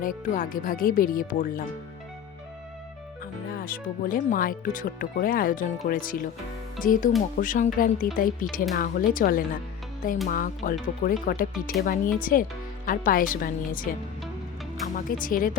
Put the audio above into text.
একটু আগে ভাগেই বেরিয়ে পড়লাম। আমরা আসবো বলে মা একটু ছোট্ট করে আয়োজন করেছিল। যেহেতু মকর সংক্রান্তি, তাই পিঠে না হলে চলে না। তাই মা অল্প করে কটা পিঠে বানিয়েছে আর পায়েস বানিয়েছে। আমাকে ছেড়ে।